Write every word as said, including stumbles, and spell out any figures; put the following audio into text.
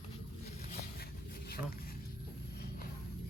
No?